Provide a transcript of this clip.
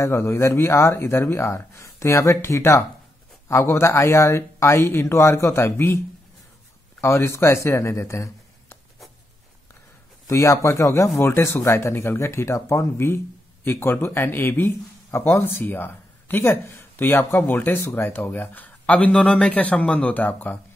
कर दो, इधर भी आर इधर भी आर, तो यहाँ पे थीटा आपको पता है I R I into R क्या होता है वी, और इसको ऐसे रहने देते हैं। तो ये आपका क्या हो गया, वोल्टेज सुग्राहिता निकल गया, theta upon V equal to NAB upon CR। ठीक है, तो ये आपका वोल्टेज सुग्राहिता हो गया। अब इन दोनों में क्या संबंध होता है आपका?